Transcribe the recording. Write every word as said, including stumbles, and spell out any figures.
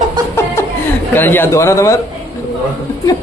કારણ કે આ ધોવાનો તમારે.